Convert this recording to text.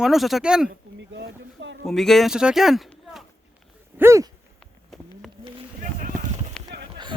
Ano, sasakyan? Pumigay ang sasakyan. Hey!